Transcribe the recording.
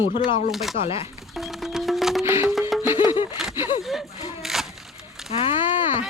นูทดลองลงไปก่อนแล้ว